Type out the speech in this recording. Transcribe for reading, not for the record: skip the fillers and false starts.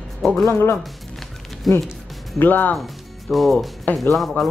Oh, gelang, gelang. Nih, gelang. Tuh. Gelang apa kalung?